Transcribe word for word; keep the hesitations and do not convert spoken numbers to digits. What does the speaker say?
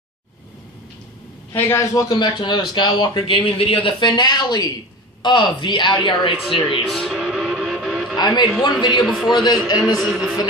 Hey guys, welcome back to another Skywalker Gaming video, the finale of the Audi R eight series. I made one video before this, and this is the finale.